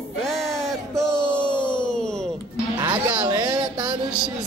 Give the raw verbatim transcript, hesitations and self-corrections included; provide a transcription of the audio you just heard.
Feto! A galera tá no X.